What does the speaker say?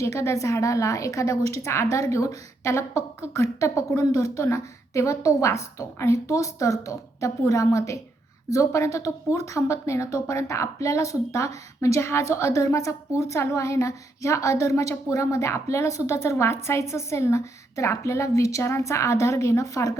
एखाद्या झाडाला एखाद्या गोष्टीचा आधार घेऊन त्याला पक्क घट्ट पकडून धरतो ना, तेव्हा तो वाचतो आणि तोच तरतो त्या पुरामध्ये. जोपर्यंत तो पूर थांबत नाही ना, तोपर्यंत आपल्यालासुद्धा, म्हणजे हा जो अधर्माचा पूर चालू आहे ना, ह्या अधर्माच्या पुरामध्ये आपल्यालासुद्धा जर वाचायचं असेल ना, तर आपल्याला विचारांचा आधार घेणं फार.